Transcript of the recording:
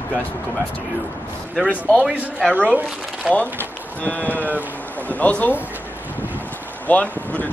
Guys will come after you. There is always an arrow on the nozzle. One with a